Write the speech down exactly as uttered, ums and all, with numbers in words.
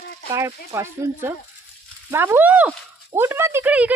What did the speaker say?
काळपासूनच. बाबू, उठ मग तिकडे इकडे.